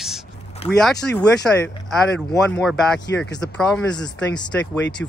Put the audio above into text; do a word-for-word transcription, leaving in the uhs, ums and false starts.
We actually wish I added one more back here because the problem is, is things stick way too